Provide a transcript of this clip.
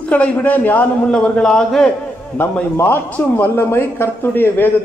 விட ஞானமுள்ளவர்களாக நம்மை மாற்றும் வல்லமை கர்த்தருடைய வேத.